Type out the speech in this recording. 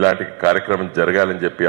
ఇలాంటి కార్యక్రమం జరగాలని చెప్పి.